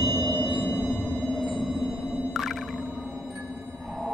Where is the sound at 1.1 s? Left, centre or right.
Centre.